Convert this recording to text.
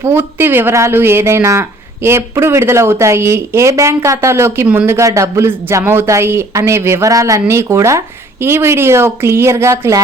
పూర్తి వివరాలు ఏదైనా ఎప్పుడు విడుదలవుతాయి, ఏ బ్యాంక్ ఖాతాలోకి ముందుగా డబ్బులు జమ అవుతాయి అనే వివరాలన్నీ కూడా ఈ వీడియో క్లియర్గా.